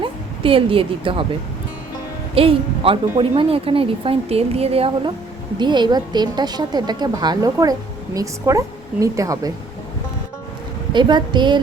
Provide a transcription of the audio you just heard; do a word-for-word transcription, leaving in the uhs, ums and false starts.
তেল দিয়ে দিতে হবে। এই অল্প পরিমাণে এখানে রিফাইন তেল দিয়ে দেওয়া হলো। দিয়ে এবার তেলটার সাথে এটাকে ভালো করে মিক্স করে নিতে হবে। এবার তেল।